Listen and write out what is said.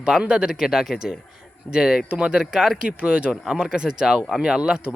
বান্দাদেরকে ডাকে যে তোমাদের কার কি প্রয়োজন আমার কাছে চাও, আমি আল্লাহ।